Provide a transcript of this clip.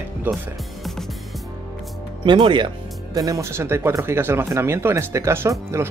12. Memoria. Tenemos 64 GB de almacenamiento, en este caso, de los